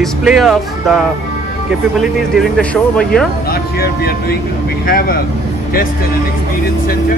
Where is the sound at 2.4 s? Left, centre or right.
Centre.